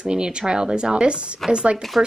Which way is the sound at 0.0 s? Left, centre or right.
Right.